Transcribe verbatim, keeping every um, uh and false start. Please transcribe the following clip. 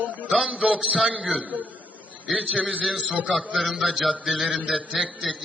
Tam doksan gün ilçemizin sokaklarında, caddelerinde tek tek.